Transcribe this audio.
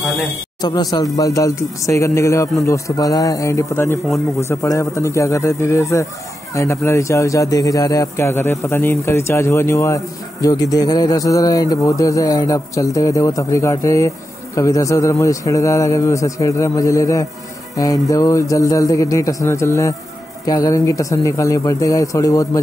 तो अपना सर बाल दाल सही करने के लिए अपना दोस्त पास आया एंड पता नहीं फ़ोन में घुसे पड़े हैं, पता नहीं क्या कर रहे हैं इतनी देर से। एंड अपना रिचार्ज देखे जा रहे हैं, अब क्या कर रहे हैं पता नहीं, इनका रिचार्ज हुआ नहीं हुआ है, जो कि देख रहे हैं इधर से उधर। एंड बहुत देर से एंड अब चलते हुए देखो तफरी काट रहे हैं, कभी इधर से उधर मुझे छेड़ रहा है, कभी उसे छेड़ रहे हैं, मजे ले रहे हैं। एंड देखो जल्दी जल्दी कितनी टसन चल रहे हैं, क्या करें, इनकी टसन निकालनी पड़ती है थोड़ी बहुत।